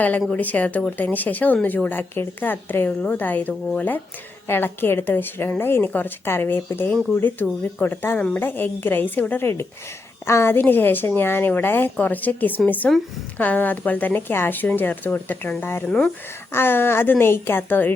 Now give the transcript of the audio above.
ശകലം കൂടി ചേർത്ത് കൊടുത്തതിന് ശേഷം ഒന്ന് ചൂടാക്കിയെടുക്കുക, അത്രയേ ഉള്ളൂ. ഇതാ ഇതുപോലെ ഇളക്കിയെടുത്ത് വെച്ചിട്ടുണ്ട്. ഇനി കുറച്ച് കറിവേപ്പിലയും കൂടി തൂവി കൊടുത്താൽ നമ്മുടെ എഗ് റൈസ് ഇവിടെ റെഡി. അതിന് ശേഷം ഞാനിവിടെ കുറച്ച് കിസ്മിസും അതുപോലെ തന്നെ കാഷ്യൂവും ചേർത്ത് കൊടുത്തിട്ടുണ്ടായിരുന്നു. അത് നെയ്ക്കകത്ത്.